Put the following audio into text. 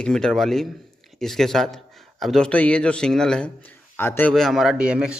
1 metre वाली इसके साथ। अब दोस्तों ये जो सिग्नल है आते हुए हमारा DMX।